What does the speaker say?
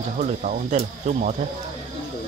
Cho hậu lử tàu ổn là chú mỏ thế.